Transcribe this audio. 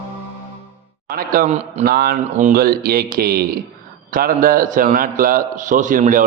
வணக்கம், நான் உங்கள் ஏகே. கடந்த சில நாட்களாக சோசியல் மீடியாவில்.